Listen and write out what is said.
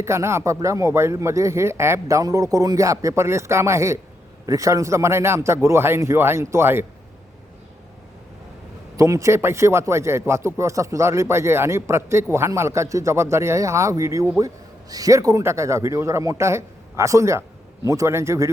प्रत्येकानं आपापल्या मोबाईलमध्ये हे ॲप डाउनलोड करून घ्या. पेपरलेस काम आहे. रिक्षावाल्यांसुद्धा म्हणाय ना, आमचा गुरु आहे आणि ह्यो आहे आणि तो आहे. तुमचे पैसे वाचवायचे आहेत, वाहतूक व्यवस्था सुधारली पाहिजे आणि प्रत्येक वाहन मालकाची जबाबदारी आहे हा व्हिडिओ शेअर करून टाकायचा. व्हिडिओ जरा मोठा आहे, असून द्या. मूचवाल्यांचे व्हिडिओ.